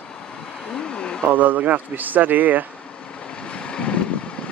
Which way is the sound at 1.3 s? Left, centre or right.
Right.